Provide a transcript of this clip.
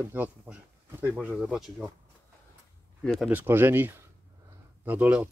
Otwór może. Tutaj można zobaczyć, o, ile tam jest korzeni na dole od